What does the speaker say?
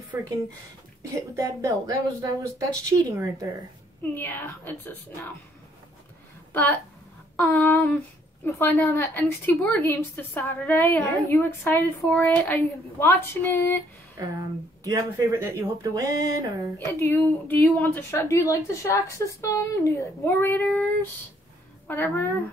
Freaking hit with that belt. That's cheating right there. Yeah, it's just no. But we'll find out at NXT War Games this Saturday. Yeah. Are you excited for it? Are you gonna be watching it? Do you have a favorite that you hope to win, or yeah? Do you want the Shaq? Do you like the Shaq system? Do you like War Raiders? Whatever.